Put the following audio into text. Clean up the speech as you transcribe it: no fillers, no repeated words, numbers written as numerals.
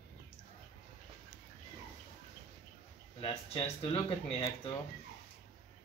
Last chance to look at me, Hector.